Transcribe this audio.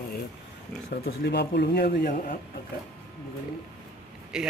Ya. 150-nya itu yang agak mungkin. Iya.